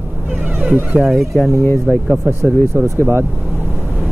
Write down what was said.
कि क्या है क्या नहीं है इस बाइक का फर्स्ट सर्विस और उसके बाद।